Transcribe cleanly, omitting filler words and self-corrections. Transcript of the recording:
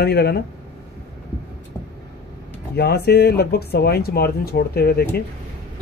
नहीं लगाना। यहाँ से लगभग 1.25 इंच मार्जिन छोड़ते हुए देखिए।